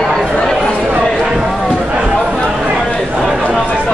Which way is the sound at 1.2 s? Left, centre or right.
Centre.